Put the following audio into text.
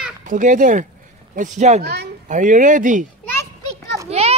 Together. Let's jog. Are you ready? Let's pick up.